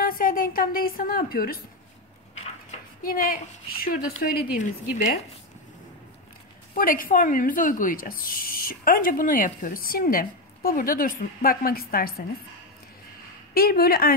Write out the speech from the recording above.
Diferansiyel denklem değilse ne yapıyoruz? Yine şurada söylediğimiz gibi buradaki formülümüzü uygulayacağız. Önce bunu yapıyoruz. Şimdi bu burada dursun. Bakmak isterseniz. 1 bölü n.